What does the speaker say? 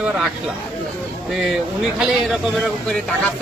এবার আসলাম, উনি খালি এরকম এরকম করে তাকাচ্ছে।